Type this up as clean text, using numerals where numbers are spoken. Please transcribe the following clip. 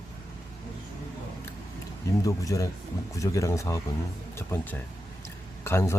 임도 구조개량 사업은 첫 번째, 간선.